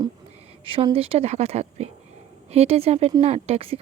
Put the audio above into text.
সন্দেশটা ঢাকা থাকবে। হেঁটে যাবেন না, ট্যাক্সি।